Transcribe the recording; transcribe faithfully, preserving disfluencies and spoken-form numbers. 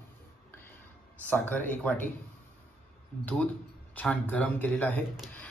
साखर एक वाटी, दूध छान गरम केलेलं आहे.